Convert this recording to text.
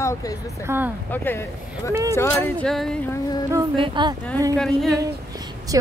Okay, it's the same. हाँ। Okay. चोरी चोरी।